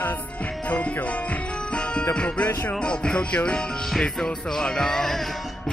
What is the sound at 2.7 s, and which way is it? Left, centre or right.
Music, left.